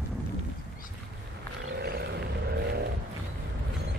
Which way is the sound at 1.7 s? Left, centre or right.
Right.